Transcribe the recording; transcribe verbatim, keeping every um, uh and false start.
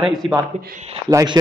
हैं। इसी बात पे लाइक।